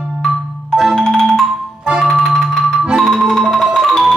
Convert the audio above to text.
(no speech)